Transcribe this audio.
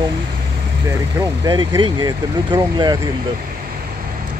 Där kring heter det. Nu krånglar jag till det.